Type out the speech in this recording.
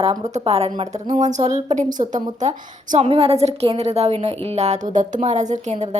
ಸಾರಾಮೃತ ಪಾರಾಯಣ ಮಾಡ್ತಾರೆ. ನೀವು ಒಂದು ಸ್ವಲ್ಪ ನಿಮ್ಮ ಸುತ್ತಮುತ್ತ ಸ್ವಾಮಿ ಮಹಾರಾಜರ ಕೇಂದ್ರ ಇದಾವೇನೋ ಇಲ್ಲ, ಅಥವಾ ದತ್ತ ಮಹಾರಾಜರ ಕೇಂದ್ರದಾಗ.